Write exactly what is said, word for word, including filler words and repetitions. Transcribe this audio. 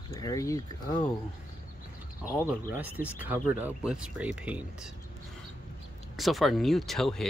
There you go. All the rust is covered up with spray paint. So for our new tow hitch,